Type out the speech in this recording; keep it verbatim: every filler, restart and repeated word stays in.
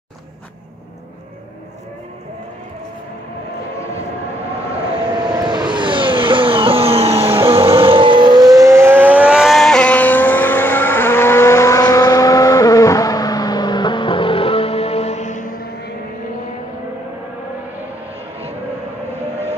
(no speech)